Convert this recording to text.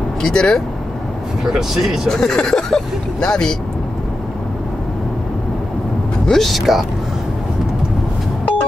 聞いてる？だから Siri じゃねえ。ナビ。無視か。